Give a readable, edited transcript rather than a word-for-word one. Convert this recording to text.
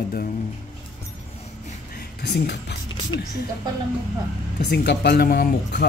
Madam. Kasing kapal. Kasing kapal ng mukha. Kasing kapal ng mga mukha.